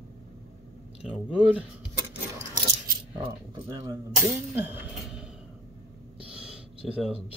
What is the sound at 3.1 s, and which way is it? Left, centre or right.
Speech, right.